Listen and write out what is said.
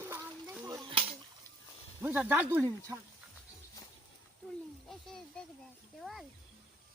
জাল তুলিনি, ছাড়। এসে দেখবে বল।